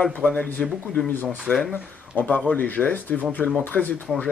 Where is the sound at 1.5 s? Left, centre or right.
Left.